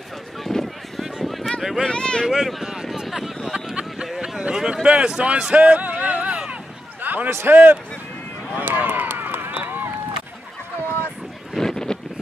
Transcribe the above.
Stay with him, stay with him. Moving fast on his hip. On his hip.